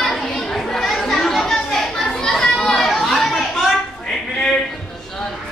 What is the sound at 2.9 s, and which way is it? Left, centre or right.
Chatter, centre.